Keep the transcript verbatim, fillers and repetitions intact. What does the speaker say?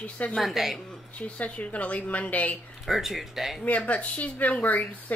She said Monday. She, gonna, she said she was going to leave Monday. Or Tuesday. Yeah, but she's been worried sick.